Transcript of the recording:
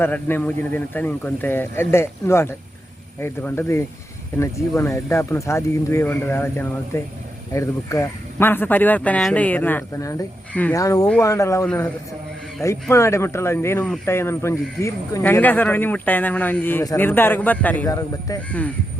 ರಡ್ನೇ ಮೂಜಿನ ದಿನ ತಾನೆ ಇಂಕೊಂತೆ ಎಡ್ಡೆ ಇಂದು ಆಂಡ ಐದು ಬಂಡದು ಎನ್ನ ಜೀವನ ಎಡ್ಡಾಪನ ಸಾದಿ ಇಂದುವೇ ಬಂಡದ ಆಲೋಚನೆ ಮಲ್ತೆ ಐದು ಬುಕ್ಕ. ಮನಸ್ಸು ಪರಿವರ್ತನೆ ಆಂಡ್ ಏರ್ನ. ಪರಿವರ್ತನೆ ಆಂಡ್. ಯಾನು ಒವ್ವು ಆಂಡಲ ಒಂದು ತೈಪನಾಡೆ ಮುಟ್ಟಲ್ಲ, ಇಂದೇನು ಮುಟ್ಟಾಯ ನನ್ ಪಂಜಿ ದೀರ್ಘ ಒಂಜಿ. ಗಂಗಾಸರ ಒಂಜಿ ಮುಟ್ಟಾಯ ನಮ್ಮ ಒಂಜಿ ನಿರ್ಧಾರಕ್ಕೆ ಬರ್ತಾರೆ. ನಿರ್ಧಾರಕ್ಕೆ ಬತ್ತೆ.